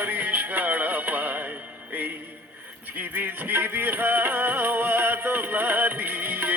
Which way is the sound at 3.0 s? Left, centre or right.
Right.